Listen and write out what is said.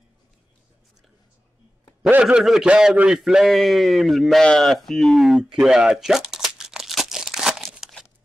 Portrait for the Calgary Flames, Matthew Tkachuk.